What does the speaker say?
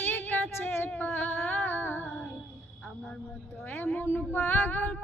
কাছে পাই, আমার মতো এমন পাগল।